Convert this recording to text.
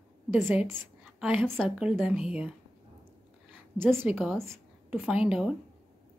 Digits, I have circled them here just because to find out.